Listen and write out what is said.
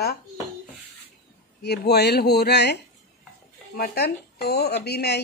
ये बॉयल हो रहा है मटन, तो अभी मैं।